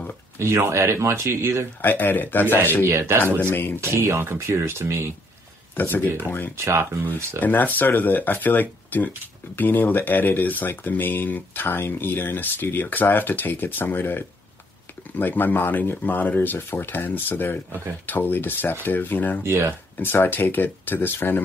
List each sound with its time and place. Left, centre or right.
0.4 s speech: right
1.8 s speech: left
2.8 s speech: right
3.5 s speech: left
3.8 s speech: right
5.8 s speech: left
6.5 s speech: right
7.3 s speech: left
19.4 s speech: right
20.0 s speech: left